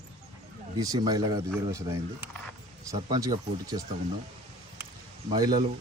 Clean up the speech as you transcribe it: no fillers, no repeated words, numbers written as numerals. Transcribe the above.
BC మహిళగా reservation అయింది. సర్పంచ్గా పోటీ చేస్తూ ఉన్నాం. మహిళలు.